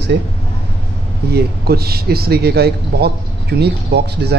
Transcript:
से ये कुछ इस तरीके का एक बहुत unique box design.